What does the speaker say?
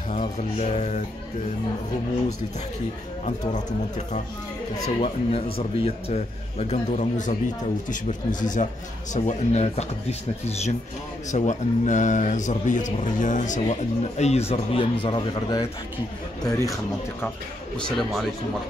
الرموز اللي تحكي عن تراث المنطقة، سواء زربية لاغاندورا موزابيت أو تشبرت موزيزا، سواء تقديسنا تيزجن، سواء زربية بريان، سواء أي زربية من زرابي غرداية تحكي تاريخ المنطقة. والسلام عليكم ورحمة.